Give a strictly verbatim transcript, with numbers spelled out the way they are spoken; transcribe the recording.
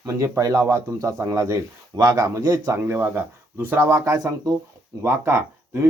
म्हणजे पहिला वा तुमचा चांगला जाईल. वागा म्हणजे चांगले वागा. दुसरा वा काय सांगतो? वाका. तुम्ही.